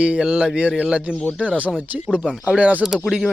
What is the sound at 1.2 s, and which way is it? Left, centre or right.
Speech, left.